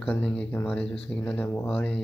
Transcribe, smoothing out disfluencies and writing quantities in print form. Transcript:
कर लेंगे कि हमारे जो सिग्नल हैं वो आ रहे हैं।